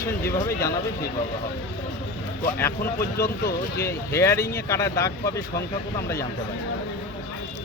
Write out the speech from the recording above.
যেভাবে জানাবে সেইভাবে হবে। তো এখন পর্যন্ত যে হেয়ারিংয়ে কারা ডাক পাবে সংখ্যা কোনো আমরা জানতে পারি।